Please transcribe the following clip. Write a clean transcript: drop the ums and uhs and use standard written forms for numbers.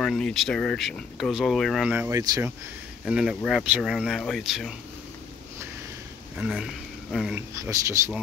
In each direction. It goes all the way around that way too, and then it wraps around that way too. And then, I mean, that's just long.